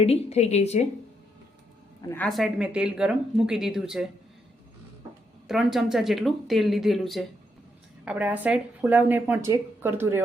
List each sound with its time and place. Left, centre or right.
0.0 s a woman's voice: left
2.0 s speech: centre
5.5 s speech: centre